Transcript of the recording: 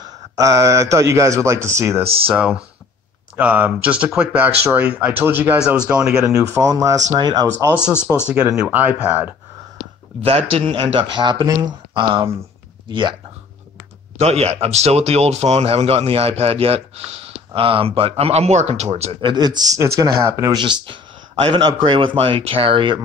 I thought you guys would like to see this. So just a quick backstory. I told you guys I was going to get a new phone last night. I was also supposed to get a new iPad. That didn't end up happening yet. Not yet. I'm still with the old phone. Haven't gotten the iPad yet. But I'm working towards it. It's going to happen. It was just, I have an upgrade with my carrier.